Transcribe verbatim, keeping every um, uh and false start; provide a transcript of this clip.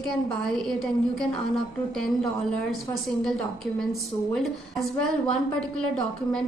You can buy it and you can earn up to ten dollars for single document sold. As well, one particular document.